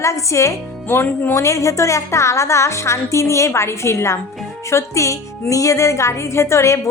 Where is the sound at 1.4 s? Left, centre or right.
Left.